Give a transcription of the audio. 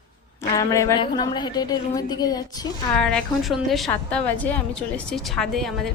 আর আমরা এবার এখন আমরা হেঁটে হেঁটে রুমের দিকে যাচ্ছি। আর এখন সন্ধ্যে 7টা বাজে, আমি চলে এসেছি ছাদে আমাদের।